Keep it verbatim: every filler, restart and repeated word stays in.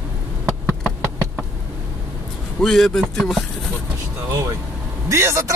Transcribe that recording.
Ujebem ti ma. Šta ovaj? Di je za